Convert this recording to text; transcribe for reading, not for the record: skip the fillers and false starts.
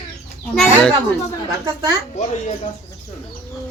যাক।